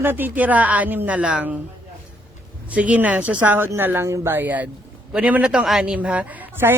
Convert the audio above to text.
Natitira, anim na lang. Sige na, sa sahod na lang yung bayad. Kunin mo na tong anim, ha. Sayang.